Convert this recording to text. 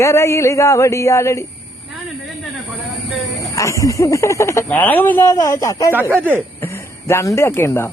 കരയില് കാവടിയാടടി. രണ്ട് ചക്ക ഉണ്ടാ?